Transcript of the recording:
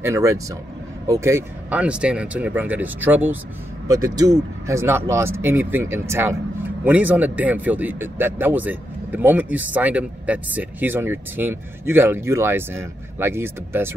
in the red zone. Okay? I understand Antonio Brown got his troubles, but the dude has not lost anything in talent. When he's on the damn field, that was it. The moment you signed him, that's it. He's on your team. You got to utilize him like he's the best.